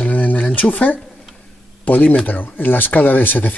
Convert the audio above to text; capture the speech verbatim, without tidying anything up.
En el enchufe, polímetro en la escala de setecientos.